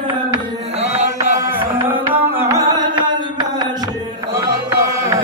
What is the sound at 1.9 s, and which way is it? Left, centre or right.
Music, centre.